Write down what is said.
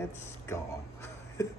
It's gone.